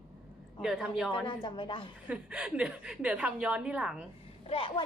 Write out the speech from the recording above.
เดี๋ยวทำย้อน ก็น่าจะไม่ได้ เดี๋ยวทำย้อนที่หลัง และวัน